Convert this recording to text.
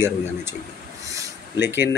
हो जाने चाहिए। लेकिन।